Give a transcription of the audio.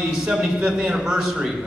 The 75th anniversary.